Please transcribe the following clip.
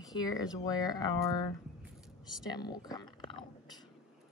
Here is where our stem will come out.